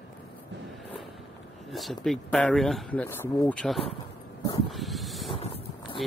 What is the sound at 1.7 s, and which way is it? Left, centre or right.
Speech, centre.